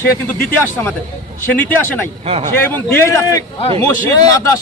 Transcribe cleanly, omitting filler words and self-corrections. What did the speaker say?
সে কিন্তু দিতে আসছে আমাদের, সে নিতে আসে নাই, সে এবং দিয়েই যাচ্ছে। মসজিদ, মাদ্রাসা।